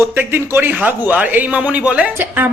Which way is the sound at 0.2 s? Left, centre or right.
Right.